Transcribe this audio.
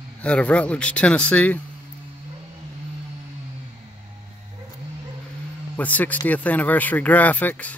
Out of Rutledge, Tennessee, with 60th anniversary graphics.